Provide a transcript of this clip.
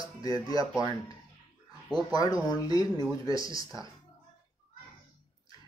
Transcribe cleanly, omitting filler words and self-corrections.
दे दिया पॉइंट, वो point only news basis था।